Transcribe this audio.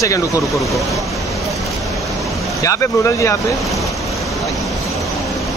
Second, रुको रुको रुको। यहाँ पे मृणाल जी, यहाँ पे।